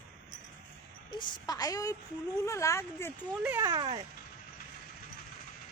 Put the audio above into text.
ইস, পায়ে ওই ফুলগুলো লাগছে, চলে আয়।